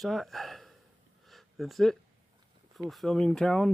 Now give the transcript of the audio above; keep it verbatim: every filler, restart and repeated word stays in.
Shot. That's it. Full filming town.